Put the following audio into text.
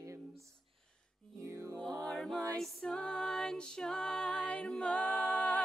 You are my sunshine, my